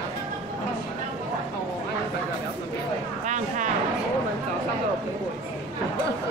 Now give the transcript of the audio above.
哦，那你摆在比较顺便。帮看。我们早上都有喷过一次。